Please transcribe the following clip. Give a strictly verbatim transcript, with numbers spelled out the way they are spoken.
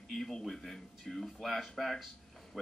Evil Within two flashbacks.